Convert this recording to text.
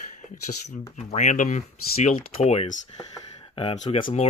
It's just random sealed toys. So we got some